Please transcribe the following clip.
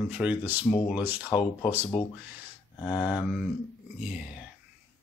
Through the smallest hole possible. Yeah.